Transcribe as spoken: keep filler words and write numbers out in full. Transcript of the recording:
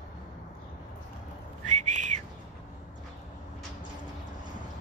(no speech)